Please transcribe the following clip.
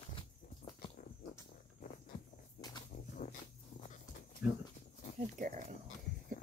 Good girl.